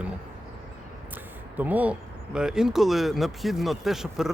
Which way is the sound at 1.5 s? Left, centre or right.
Centre.